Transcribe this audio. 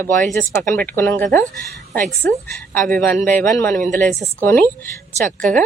Boil చేసి పక్కన పెట్టుకున్నాం కదా ఎగ్స్, అవి 1 by 1 మనం ఇందులో వేసేసుకొని చక్కగా.